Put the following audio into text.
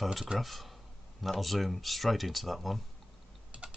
Photograph, and that'll zoom straight into that one.